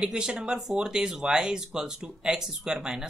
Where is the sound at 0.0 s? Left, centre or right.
Centre.